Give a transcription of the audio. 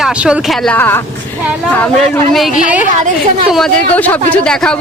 আসল খেলা। আমরা রুমে গিয়ে তোমাদেরকেও সবকিছু দেখাবো।